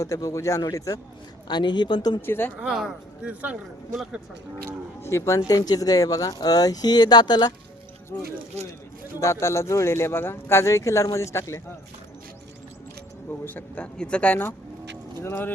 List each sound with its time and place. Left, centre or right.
0.0 s speech: left
1.5 s speech: left
2.2 s speech: left
2.6 s speech: centre
3.2 s a man's voice: centre
4.9 s speech: left
5.5 s speech: left
9.2 s speech: left
13.4 s speech: left